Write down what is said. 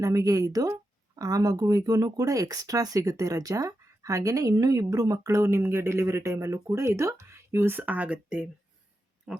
ನಮಗೆ ಇದು ಆ ಮಗುವಿಗೂ ಕೂಡ ಎಕ್ಸ್ಟ್ರಾ ಸಿಗುತ್ತೆ ರಜಾ. ಹಾಗೆಯೇ ಇನ್ನೂ ಇಬ್ಬರು ಮಕ್ಕಳು ನಿಮಗೆ ಡೆಲಿವರಿ ಟೈಮಲ್ಲೂ ಕೂಡ ಇದು ಯೂಸ್ ಆಗುತ್ತೆ.